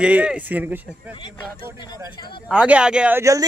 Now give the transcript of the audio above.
ये सीन कुछ आगे आगे जल्दी।